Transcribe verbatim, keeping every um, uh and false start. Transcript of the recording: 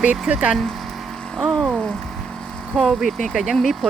ปิดคือกัน โอ้โควิดนี่ก็ยังมีผล